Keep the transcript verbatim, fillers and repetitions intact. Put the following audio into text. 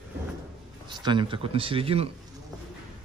Встанем так вот на середину.